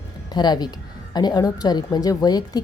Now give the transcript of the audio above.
ठराविक आणि अनौपचारिक म्हणजे वैयक्तिक.